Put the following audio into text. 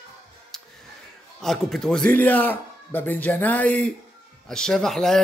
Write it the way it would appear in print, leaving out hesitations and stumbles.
اكو بتروزيليا، بابنجاناي، الشبح.